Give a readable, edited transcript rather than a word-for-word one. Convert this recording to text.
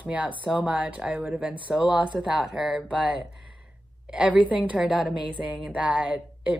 Me out so much. I would have been so lost without her, but everything turned out amazing that it